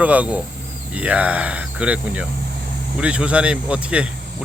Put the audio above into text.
들어가고. 이야, 그랬군요. 우리 조사님 어떻게?